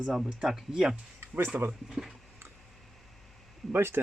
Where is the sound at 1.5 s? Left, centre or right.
Right.